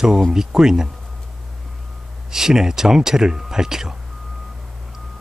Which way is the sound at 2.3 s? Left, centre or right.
Centre.